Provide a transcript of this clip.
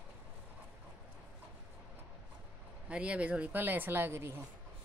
अरे ये भी झोली पहले ऐसा लग रही है।